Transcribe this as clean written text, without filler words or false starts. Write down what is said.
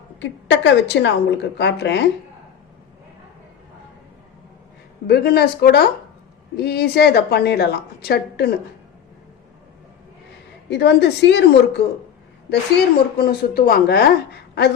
கிட்டக்க வச்சு நான் உங்களுக்கு காட்டுறேன். பிகினர்ஸ் கூட ஈஸியாக இதை பண்ணிடலாம் சட்டுன்னு. இது வந்து சீர் முறுக்கு. இந்த சீர் முறுக்குன்னு சுற்றுவாங்க. அது.